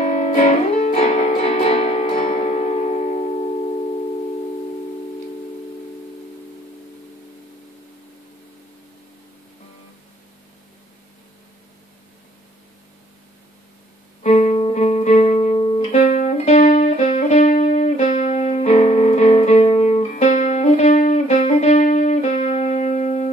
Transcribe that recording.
(no speech)